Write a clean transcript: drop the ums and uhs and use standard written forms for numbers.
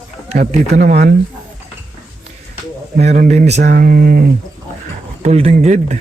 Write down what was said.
At dito naman, meron din isang folding bed.